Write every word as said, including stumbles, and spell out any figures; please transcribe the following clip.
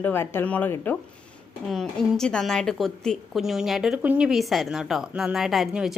വറ്റൽമുളക് ഇട്ടു. ഇഞ്ചി നന്നായിട്ട് കൊത്തി കുഞ്ഞു കുഞ്ഞായിട്ടൊരു കുഞ്ഞു പീസായിരുന്നു കേട്ടോ, നന്നായിട്ട് അരിഞ്ഞ് വെച്ച്.